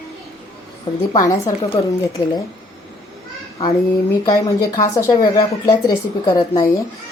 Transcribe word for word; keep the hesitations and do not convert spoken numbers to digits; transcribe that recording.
अगदी पाण्यासारखं करून घेतलेलं आहे. आणि मी काय म्हणजे खास अशा वेगळ्या कुठल्याच रेसिपी करत नाही आहे.